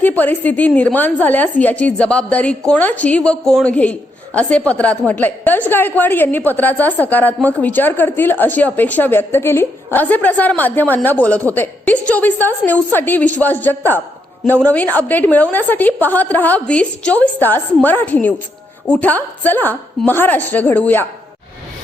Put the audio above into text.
परिस्थिती निर्माण झाल्यास याची जबाबदारी कोणाची व कोण घेईल, असे पत्रात म्हटलंय. यश गायकवाड यांनी पत्राचा सकारात्मक विचार करतील अशी अपेक्षा व्यक्त केली, असे प्रसार माध्यमांना बोलत होते. 20 24 तास न्यूज साठी विश्वास जगताप. नवनवीन अपडेट मिळवण्यासाठी पाहत रहा 20 24 तास मराठी न्यूज. उठा, चला, महाराष्ट्र घडवूया.